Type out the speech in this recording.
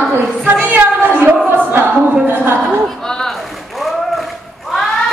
사진이란 건 이런 것이다.